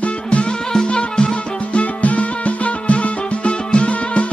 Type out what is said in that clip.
(no speech)